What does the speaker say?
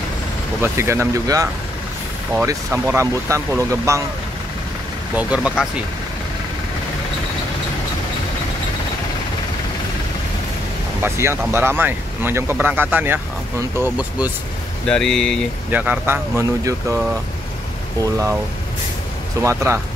12.36 juga Poris Kampung Rambutan, Pulo Gebang, Bogor, Bekasi. Tambah siang tambah ramai. Memang jam keberangkatan ya untuk bus-bus dari Jakarta menuju ke Pulau Sumatera.